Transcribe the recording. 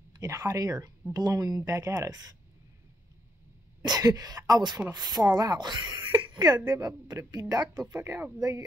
And hot air blowing back at us. I was gonna fall out. God damn, I'm gonna be knocked the fuck out. Like,